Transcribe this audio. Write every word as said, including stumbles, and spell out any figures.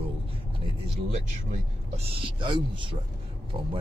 And it is literally a stone's throw from where